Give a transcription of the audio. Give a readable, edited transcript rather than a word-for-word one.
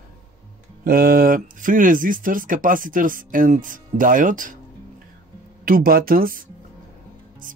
Three resistors, capacitors and diode, two buttons,